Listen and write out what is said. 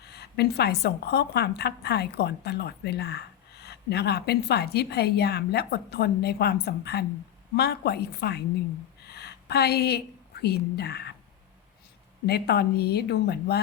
เป็นฝ่ายส่งข้อความทักทายก่อนตลอดเวลา นะคะ เป็นฝ่ายที่พยายามและอดทนในความสัมพันธ์มากกว่าอีกฝ่ายหนึ่ง ไพ่ควีนดาบ ในตอนนี้ดูเหมือนว่า